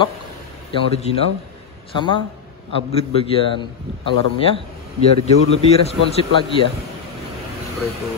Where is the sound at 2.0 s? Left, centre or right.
Centre.